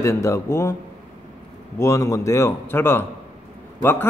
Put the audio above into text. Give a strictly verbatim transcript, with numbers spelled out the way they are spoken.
된다고. 뭐 하는 건데요? 잘 봐. What.